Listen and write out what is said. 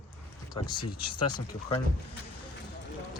Так, всі чистесенькі, охайні.